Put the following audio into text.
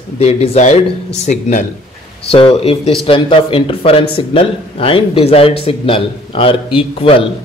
the desired signal. So if the strength of interference signal and desired signal are equal,